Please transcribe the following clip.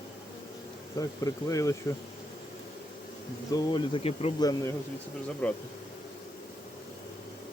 Так приклеїли, що доволі таки проблемно його звідси забрати.